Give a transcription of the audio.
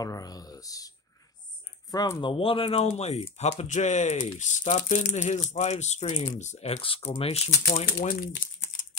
From the one and only Papa J. Stop into his live streams, exclamation point.